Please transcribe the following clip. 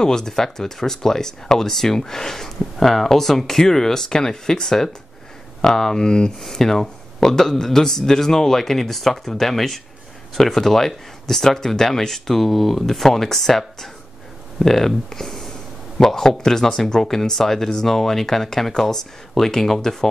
Was defective at first place, I would assume. Also, I'm curious, can I fix it? You know, well, there is no like any destructive damage. Sorry for the light. Destructive damage to the phone except the, well, hope there is nothing broken inside. There is no any kind of chemicals leaking off the phone.